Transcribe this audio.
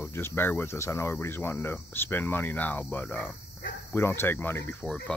Just bear with us. I know everybody's wanting to spend money now, but we don't take money before.